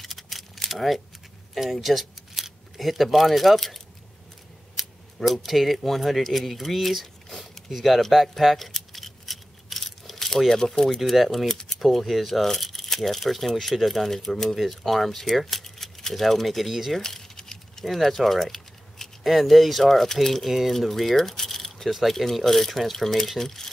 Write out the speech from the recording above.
Alright, and just hit the bonnet up, rotate it 180 degrees. He's got a backpack. Oh yeah, before we do that, let me pull his, yeah, first thing we should have done is remove his arms here, because that would make it easier. And that's alright. And these are a pain in the rear, just like any other transformation.